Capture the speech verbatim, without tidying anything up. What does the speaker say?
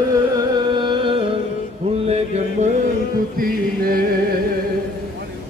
Un legământ cu tine.